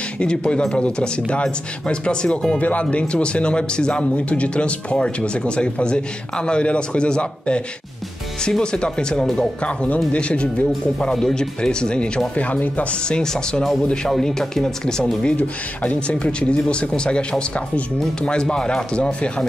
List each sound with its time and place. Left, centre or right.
0.2 s speech: centre
11.0 s speech: centre; by 12.8 s left
13.0 s speech: centre
15.2 s speech: left